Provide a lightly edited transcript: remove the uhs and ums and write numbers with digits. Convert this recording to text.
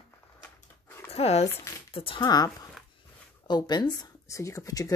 Because the top opens, so you can put your